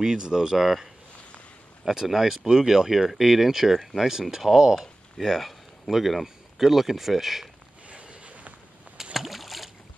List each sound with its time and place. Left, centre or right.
0.0 s speech: centre
0.6 s speech: centre
1.9 s speech: centre
7.9 s a sound: right
9.1 s rowboat: centre